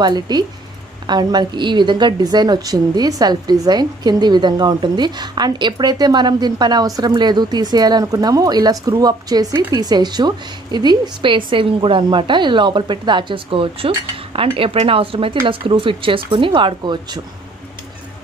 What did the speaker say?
Quality. And మనకి ఈ విధంగా డిజైన్ వచ్చింది, సెల్ఫ్ డిజైన్ కింద ఈ విధంగా ఉంటుంది. అండ్ ఎప్పుడైతే మనం దీనిపైన అవసరం లేదు తీసేయాలనుకున్నామో ఇలా స్క్రూ అప్ చేసి తీసేయచ్చు. ఇది స్పేస్ సేవింగ్ కూడా అనమాట. ఇలా లోపల పెట్టి దాచేసుకోవచ్చు. అండ్ ఎప్పుడైనా అవసరమైతే ఇలా స్క్రూ ఫిట్ చేసుకుని వాడుకోవచ్చు.